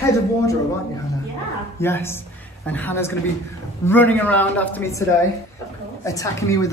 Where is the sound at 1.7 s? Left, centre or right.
Centre.